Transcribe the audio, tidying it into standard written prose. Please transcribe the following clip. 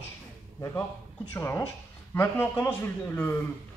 D'accord? Coude sur la hanche. Maintenant, comment je vais le,